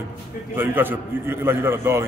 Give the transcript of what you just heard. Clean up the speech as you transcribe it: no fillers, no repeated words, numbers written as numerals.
Like you got a dog.